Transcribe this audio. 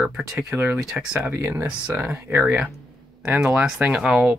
Particularly tech savvy in this area. And the last thing I'll